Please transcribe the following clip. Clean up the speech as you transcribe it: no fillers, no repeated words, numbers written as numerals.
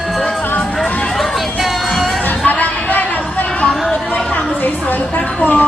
อะไรด้วยนะลูกไปขวามือด้วยค่ะมือสวยๆลูกแป้งโฟ